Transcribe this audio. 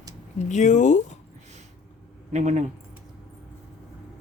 ยู 11,000